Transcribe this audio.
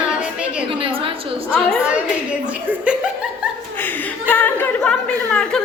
AVM Bugün ezber çalışacağız. AVM gezeceğiz. Ben gariban benim arkadaşım.